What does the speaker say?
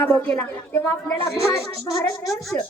पराभव केला. तेव्हा आपल्याला भारतवर्ष.